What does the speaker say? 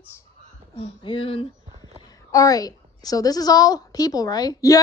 Oh, man. Alright, so this is all people, right? Yeah.